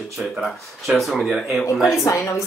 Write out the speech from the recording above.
Eccetera. Cioè, non so come dire, è una. E quali sono i nuovi